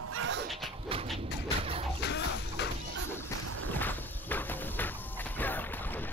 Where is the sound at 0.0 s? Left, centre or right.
Right.